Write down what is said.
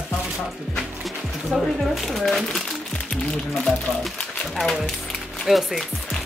So did the rest of them. You was in the back class. I was. It was 6.